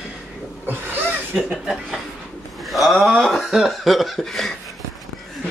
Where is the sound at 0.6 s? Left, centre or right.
Right.